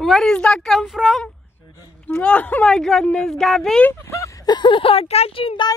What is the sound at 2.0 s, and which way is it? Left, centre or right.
A woman's voice, centre.